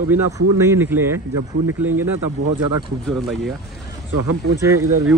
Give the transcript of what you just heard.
अभी ना फूल नहीं निकले हैं, जब फूल निकलेंगे ना तब बहुत ज़्यादा खूबसूरत लगेगा। सो हम पहुँचे इधर व्यू।